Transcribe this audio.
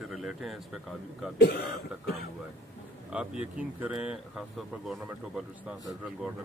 Related हैं, इस पर काफ़ी हद तक काम हुआ है। आप यकीन करें, ख़ासतौर पर government of Balochistan, federal government.